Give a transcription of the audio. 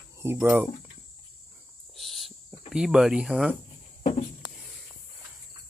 He broke. Peabody, huh?